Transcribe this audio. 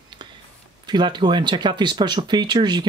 If you'd like to go ahead and check out these special features, you can